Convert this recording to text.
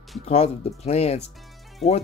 Because of the plans for